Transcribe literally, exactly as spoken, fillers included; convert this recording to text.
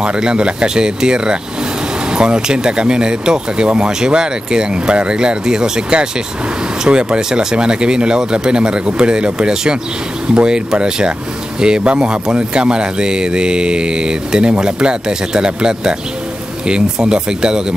Arreglando las calles de tierra con ochenta camiones de tosca que vamos a llevar, quedan para arreglar diez, doce calles. Yo voy a aparecer la semana que viene, la otra apenas me recupere de la operación, voy a ir para allá. Eh, vamos a poner cámaras de, de... Tenemos La Plata, esa está La Plata, eh, un fondo afectado que